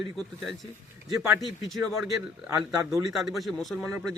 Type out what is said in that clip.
তৈরি করতে চাইছি, যে পার্টি পিছিয়ে বর্গের তার দলিত আদিবাসী মুসলমানের উপরে।